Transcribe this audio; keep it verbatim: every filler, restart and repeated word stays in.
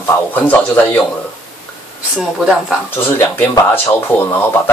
法，我很早就在用了。什么剥蛋法？就是两边把它敲破，然后把蛋。